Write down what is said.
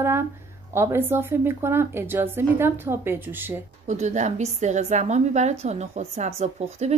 آب اضافه می‌کنم، اجازه می‌دم تا بجوشه. حدوداً 20 دقیقه زمان می‌بره تا نخود سبزا پخته.